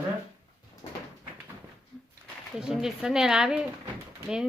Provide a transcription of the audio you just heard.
Şimdi sana abi. Ben.